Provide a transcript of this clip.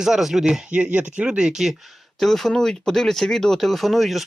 Зараз люди, є такі люди, які телефонують, подивляться відео, телефонують,